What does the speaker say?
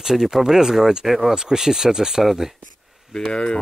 Не побрезговать, откусить с этой стороны. Да я.